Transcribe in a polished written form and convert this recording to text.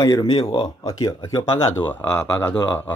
Companheiro meu, ó, aqui, ó, aqui o apagador, ó, apagador, ó.